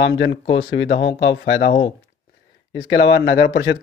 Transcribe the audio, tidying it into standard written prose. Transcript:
आमजन को सुविधाओं का फायदा हो। इसके अलावा नगर परिषद।